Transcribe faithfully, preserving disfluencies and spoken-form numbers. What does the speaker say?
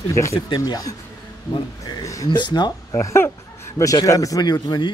ألف وستمية نسنا. ماشي. ب ثمانية وثمانين.